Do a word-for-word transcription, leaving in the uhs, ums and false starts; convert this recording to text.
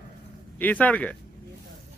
ई side के।